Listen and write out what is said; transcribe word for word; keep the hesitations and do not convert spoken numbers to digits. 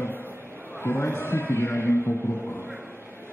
Уральский федеральный округ.